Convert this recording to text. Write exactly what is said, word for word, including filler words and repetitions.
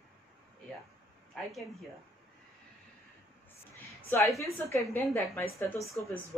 Yeah, I can hear. So I feel so content that my stethoscope is